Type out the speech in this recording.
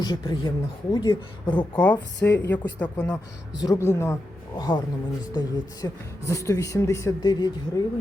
Дуже приємна худі, рука, все якось так вона зроблена гарно, мені здається. За 189 гривень.